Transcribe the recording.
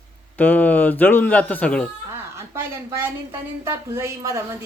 तर जळून जातं सगळं. हा, आणि पहिल्यान बाया निंता निंता ठुजाई मधामध्ये.